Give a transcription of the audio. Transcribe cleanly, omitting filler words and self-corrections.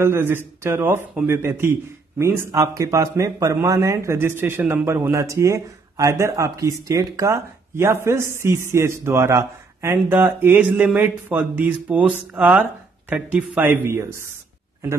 Register of homeopathy means आपके पास में permanent registration number होना चाहिए, आइदर आपकी स्टेट का या फिर सीसीएच द्वारा। And the age limit for these post are 35 years. And the